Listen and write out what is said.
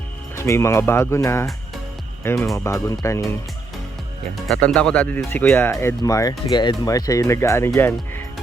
Tapos may mga bago na. Ayun, may mga bagong tanim. Yan. Tatanda ko dati dito si Kuya Edmar. Si Kuya Edmar, siya yung nag-aano dyan.